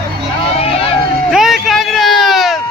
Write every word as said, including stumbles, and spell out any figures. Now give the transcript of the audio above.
Jai Congress.